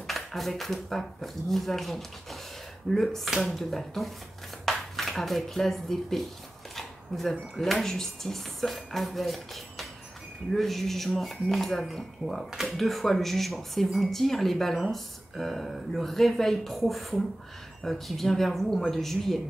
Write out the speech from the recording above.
Avec le pape, nous avons le 5 de bâton. Avec l'as d'épée, nous avons la justice. Avec le jugement, nous avons deux fois le jugement. C'est vous dire les balances, le réveil profond qui vient vers vous au mois de juillet.